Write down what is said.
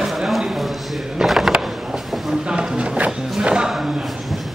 Parliamo di cose serie. La mia sorella non tanto come fa a camminare?